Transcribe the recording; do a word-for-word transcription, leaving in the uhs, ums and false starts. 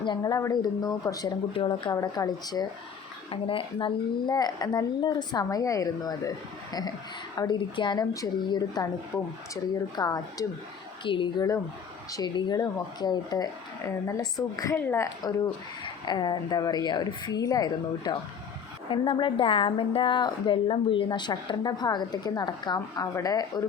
ഞങ്ങളവിടെ ഇരുന്നു കുറച്ച് നേരം, കുട്ടികളൊക്കെ അവിടെ കളിച്ച്, അങ്ങനെ നല്ല നല്ലൊരു സമയമായിരുന്നു അത്. അവിടെ ഇരിക്കാനും ചെറിയൊരു തണുപ്പും ചെറിയൊരു കാറ്റും കിളികളും ചെടികളും ഒക്കെ ആയിട്ട് നല്ല സുഖമുള്ള ഒരു, എന്താ പറയുക, ഒരു ഫീലായിരുന്നു കേട്ടോ. ഇനി നമ്മൾ ഡാമിന്റെ വെള്ളം വീഴുന്ന ഷട്ടറിന്റെ ഭാഗത്തേക്ക് നടക്കാം. അവിടെ ഒരു.